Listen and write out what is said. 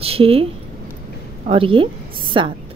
6 और ये 7।